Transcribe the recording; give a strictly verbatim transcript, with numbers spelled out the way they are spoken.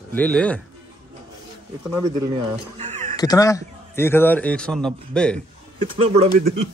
ले ले। इतना भी दिल नहीं आया। कितना है? एक हजार एक सौ नब्बे। इतना बड़ा भी दिल।